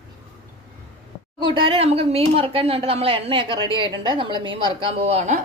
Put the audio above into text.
കൂട്ടുകാരെ, നമുക്ക് മീൻ വറുക്കാൻ വേണ്ടി നമ്മൾ എണ്ണയൊക്കെ റെഡി ആയിട്ടുണ്ട്. നമ്മൾ മീൻ വറുക്കാൻ പോവാണ്.